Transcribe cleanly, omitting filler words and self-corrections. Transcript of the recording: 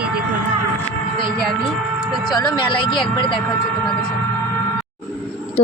দেখুন, তো এই যে আমি, তো চলো মেলায় গিয়ে একবারে দেখা হচ্ছে তোমাদের সাথে। তো।